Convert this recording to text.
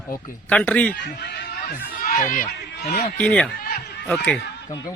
Okay. Country? Kenya. Kenya. Kenya. Okay. Come, come.